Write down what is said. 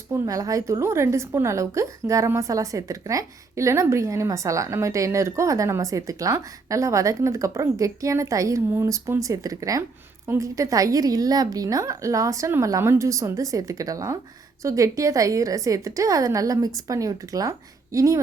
Spoon மிளகாய் தூளும் 2 spoon அளவுக்கு கரம் மசாலா சேர்த்துருக்குறேன். இல்லைன்னா பிரியாணி மசாலா நம்மகிட்ட என்ன இருக்கோ அதை நம்ம சேர்த்துக்கலாம். நல்லா வதக்குனதுக்கப்புறம் கெட்டியான தயிர் 3 ஸ்பூன் சேர்த்துருக்குறேன். உங்ககிட்ட தயிர் இல்லை அப்படின்னா லாஸ்ட்டாக நம்ம லெமன் ஜூஸ் வந்து சேர்த்துக்கிடலாம். ஸோ கெட்டியாக தயிர் சேர்த்துட்டு அதை நல்லா மிக்ஸ் பண்ணி விட்டுக்கலாம். இனி.